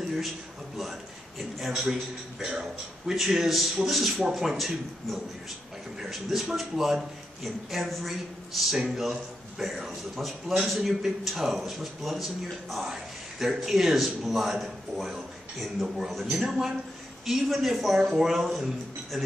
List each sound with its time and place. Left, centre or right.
1.6 s a man's voice: centre
2.4 s a man's voice: centre
3.2 s a man's voice: centre